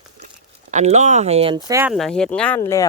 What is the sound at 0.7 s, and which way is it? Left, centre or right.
Speech, right.